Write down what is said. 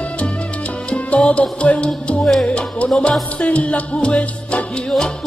Todo fue un juego, no más en la apuesta yo.